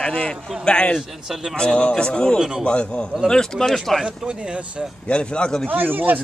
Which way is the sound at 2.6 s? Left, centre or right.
Left.